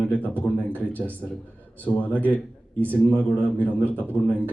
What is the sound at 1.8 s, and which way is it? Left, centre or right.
Speech, left.